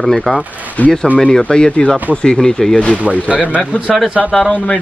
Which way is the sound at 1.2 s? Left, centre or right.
Centre.